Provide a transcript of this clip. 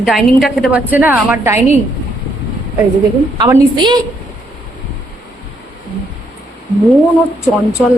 ডাইনিংটা খেতে পারছে না, আমার ডাইনিং। এই যে দেখুন, আবার নিচে মন ওর চঞ্চল।